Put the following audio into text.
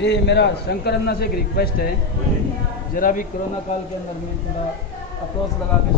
ये मेरा शंकर अन्ना से एक रिक्वेस्ट है, जरा भी कोरोना काल के अंदर में थोड़ा अप्रोच लगा के।